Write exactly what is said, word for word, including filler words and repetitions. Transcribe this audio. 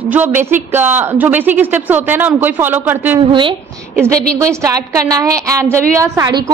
जो बेसिक जो basic steps होते हैं ना उनको ही फॉलो करते हुए इस ड्रेपिंग को स्टार्ट करना है। एंड जब भी आप साड़ी को।